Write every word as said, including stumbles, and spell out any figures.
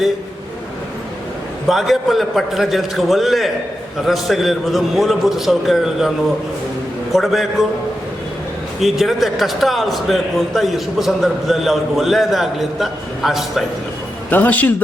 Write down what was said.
ಬಾಗೇಪಲ್ಲಿ ಪಟ್ಟಣ ಜನತೆಗೆ ಒಳ್ಳೆ ರಸ್ತೆಗಳಿರ್ಬೋದು, ಮೂಲಭೂತ ಸೌಕರ್ಯಗಳನ್ನು ಕೊಡಬೇಕು, ಈ ಜನತೆ ಕಷ್ಟ ಆಲಿಸಬೇಕು ಅಂತ ಈ ಶುಭ ಸಂದರ್ಭದಲ್ಲಿ ಅವ್ರಿಗೆ ಒಳ್ಳೆಯದಾಗಲಿ ಅಂತ ಆಶಿಸ್ತಾ ಇದ್ದೀನಿ. ತಹಶೀಲ್ದಾರ್.